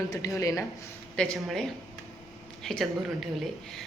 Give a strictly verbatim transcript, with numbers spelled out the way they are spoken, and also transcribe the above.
तर ठेवले ना, त्याच्यामुळे ह्याच्यात भरून ठेवले.